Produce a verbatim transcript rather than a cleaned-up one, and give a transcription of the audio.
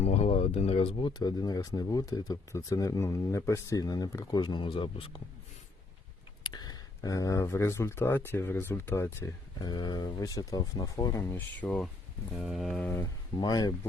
Могла один раз бути, один раз не бути. Тобто це не, ну, не постійно, не при кожному запуску. Е, В результаті, в результаті е, вичитав на форумі, що е, має бути.